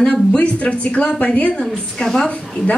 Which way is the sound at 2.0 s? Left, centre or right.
Centre.